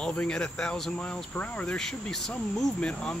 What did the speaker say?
Revolving at 1,000 miles per hour, there should be some movement on